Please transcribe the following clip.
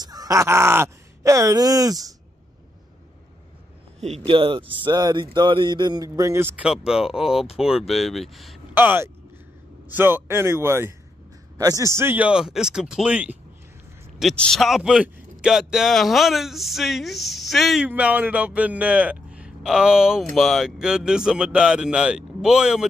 There it is. He got sad. He thought he didn't bring his cup out. Oh, poor baby. All right. So anyway, as you see, y'all, it's complete. The chopper got that 100cc mounted up in there. Oh my goodness, I'ma die tonight. Boy, I'ma